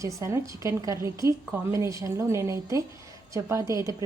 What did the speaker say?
చేశాను. చికెన్ కర్రీకి కాంబినేషన్లో నేనైతే చపాతీ అయితే.